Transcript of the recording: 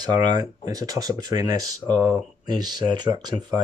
It's alright. It's a toss-up between this or his Draxxon